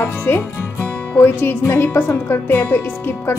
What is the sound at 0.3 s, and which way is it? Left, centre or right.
Speech, left.